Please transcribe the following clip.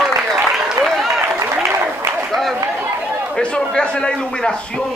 Eso es lo que hace la iluminación.